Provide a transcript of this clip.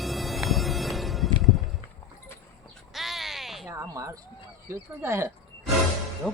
આ માર માસ્યો તો જાય.